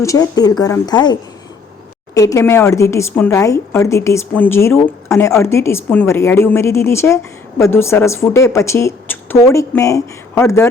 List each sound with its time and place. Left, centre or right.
0.0 s speech: centre